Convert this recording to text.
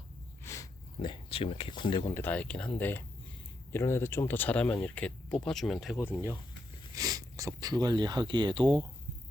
네, 지금 이렇게 군데군데 나 있긴 한데 이런 애들 좀 더 자라면 이렇게 뽑아주면 되거든요. 그래서 풀 관리하기에도.